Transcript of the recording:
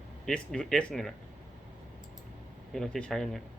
SUS เนี่ยแหละ ที่เราที่ใช้เนี่ย